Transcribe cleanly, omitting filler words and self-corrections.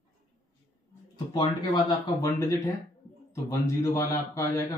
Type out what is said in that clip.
तो पॉइंट के बाद आपका 1 डिजिट है तो 10 वाला आपका आ जाएगा।